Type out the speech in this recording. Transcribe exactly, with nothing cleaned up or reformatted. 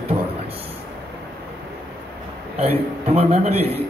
Tournaments. I, to my memory,